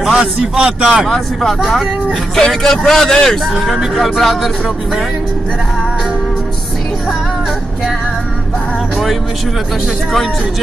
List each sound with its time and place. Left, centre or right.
0.2 s a man's voice: right
0.8 s speech: centre
1.1 s speech: centre
1.6 s speech: centre
2.3 s speech: centre
3.6 s speech: centre